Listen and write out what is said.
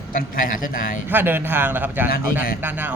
กันภัยหาเจ้านาย ถ้าเดินทางนะครับอาจารย์ ด้านนี้ไง เอาด้านหน้า